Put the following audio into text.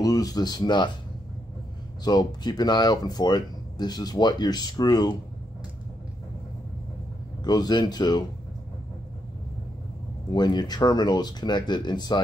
Lose this nut. So keep an eye open for it. This is what your screw goes into when your terminal is connected inside.